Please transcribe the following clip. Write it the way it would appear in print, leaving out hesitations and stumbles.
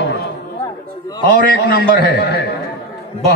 और एक नंबर है।